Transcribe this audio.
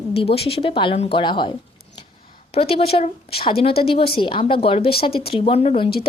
দিবস হিসেবে পালন করা হয়। প্রতি বছর স্বাধীনতা দিবসে আমরা গর্বের সাথে ত্রিবর্ণ রঞ্জিত।